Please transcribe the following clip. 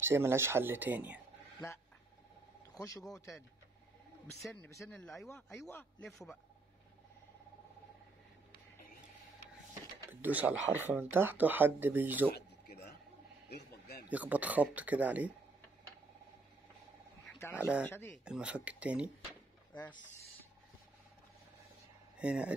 بس هي ملهاش حل تاني يعني. لا، تخش جوه تاني بالسن اللي أيوه أيوه، لفوا بقى. بتدوس على الحرف من تحت وحد بيزق، عدت كده، ها؟ اخبط جامد. يخبط خبط كده عليه. تعالى على شادي. المفك التاني. بس. هنا.